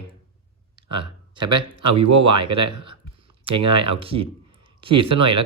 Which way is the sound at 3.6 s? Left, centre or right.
Centre.